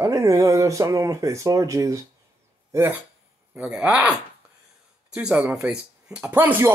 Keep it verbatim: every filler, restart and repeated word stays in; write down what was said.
I didn't even know there was something on my face. Lord Jesus. Yeah. Okay. Ah! Two sides of my face. I promise you.